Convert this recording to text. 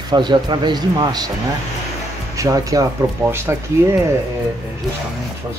Fazer através de massa, né? Já que a proposta aqui é justamente fazer.